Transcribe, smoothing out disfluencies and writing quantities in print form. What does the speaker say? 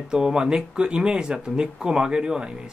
まあ、ネック、イメージだとネックを曲げるようなイメージ。